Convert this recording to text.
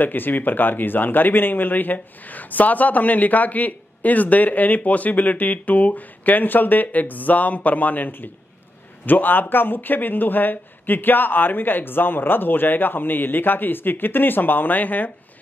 तक किसी भी प्रकार की जानकारी भी नहीं मिल रही है। साथ साथ हमने लिखा कि is there any possibility to cancel the exam permanently, जो आपका मुख्य बिंदु है कि क्या आर्मी का एग्जाम रद्द हो जाएगा, हमने ये लिखा कि इसकी कितनी संभावनाएं हैं।